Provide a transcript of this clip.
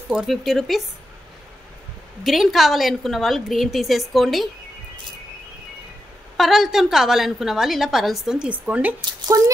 450 rupees. Green కావాలి అనుకున్న వాళ్ళు గ్రీన్ తీసేసుకోండి. పరల్తో కావాలనుకున్న వాళ్ళు ఇలా పరల్స్తో తీసుకోండి. కొన్ని.